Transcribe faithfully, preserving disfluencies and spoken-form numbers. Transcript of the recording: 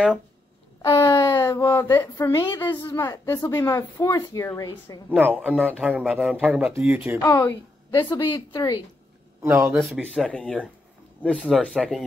Now? Uh, well, th- for me, this is my this will be my fourth year racing. No, I'm not talking about that. I'm talking about the YouTube. Oh, this will be three. No, this will be second year. This is our second year.